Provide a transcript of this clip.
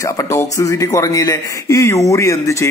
അപ്പൊ ടോക്സിസിറ്റി കുറഞ്ഞില്ലേ? ഈ യൂറിയ എന്ത് ചെയ്യും?